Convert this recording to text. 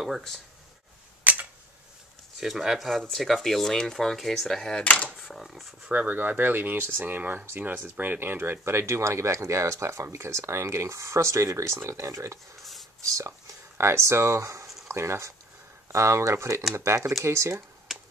It works. So here's my iPod. Let's take off the Elaine form case that I had from forever ago. I barely even use this thing anymore. So you notice it's branded Android. But I do want to get back into the iOS platform because I am getting frustrated recently with Android. So, alright, so clean enough. We're going to put it in the back of the case here.